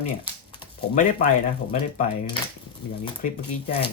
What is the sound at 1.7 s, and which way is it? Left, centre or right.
Speech, left.